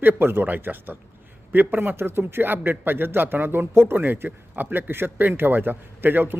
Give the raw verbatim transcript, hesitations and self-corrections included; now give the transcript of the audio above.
Paper जोडायचे असतात. Paper मात्र तुमचे अपडेट पाहिजे. जाताना दोन फोटो न्यायचे, आपल्या खिशात पेन ठेवायचा, त्याच्यावर.